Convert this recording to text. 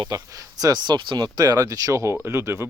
Це, собственно, те, ради чого люди.